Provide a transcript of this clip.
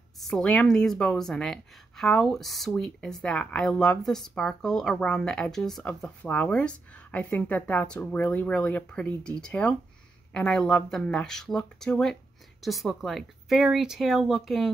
Slam these bows in it. How sweet is that? I love the sparkle around the edges of the flowers. I think that that's really, really a pretty detail. And I love the mesh look to it. Just look like fairy tale looking.